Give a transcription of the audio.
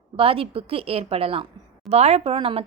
பாதிப்புக்கு ஏற்படலாம். வாழைப்பழம் நம்ம.